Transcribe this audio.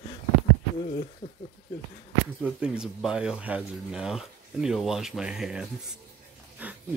That thing's a biohazard now. I need to wash my hands.